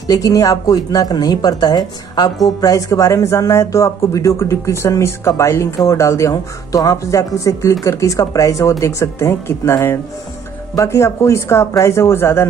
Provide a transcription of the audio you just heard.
लेकिन ये आपको इतना का नहीं पड़ता है। आपको प्राइस के बारे में जानना है तो आपको वीडियो के डिस्क्रिप्शन में इसका बाय लिंक है वो डाल दिया हूँ, तो वहाँ पर जाकर उसे क्लिक करके इसका प्राइस है वो देख सकते हैं कितना है। बाकी आपको इसका प्राइस है वो ज़्यादा।